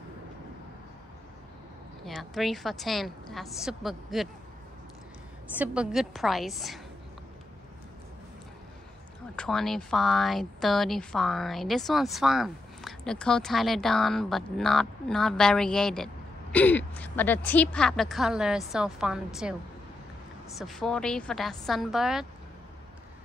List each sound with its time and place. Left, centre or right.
2.0 s speech: centre
5.6 s speech: centre
9.3 s speech: centre
20.5 s speech: centre